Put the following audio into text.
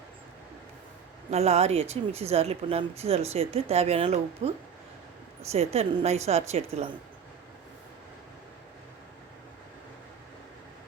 நல்லா ஆறியாச்சு. மிக்சி ஜாரில் இப்போ நான் மிக்சி ஜாரில் சேர்த்து தேவையான அளவு உப்பு சேர்த்து நைஸாக அரைச்சி எடுத்துக்கலாங்க.